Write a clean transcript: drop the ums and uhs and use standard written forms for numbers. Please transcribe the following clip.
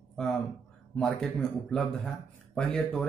Market में उपलब्ध है। पहले।